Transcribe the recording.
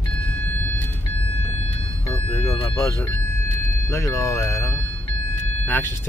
Oh, there goes my buzzard. Look at all that, huh? Max is